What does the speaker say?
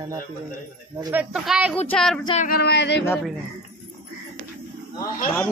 ना पी रहे। तो काय को चार प्रचार करवाए दे ना पी रहे।